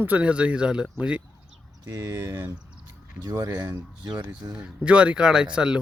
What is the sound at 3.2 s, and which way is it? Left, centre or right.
Speech, right.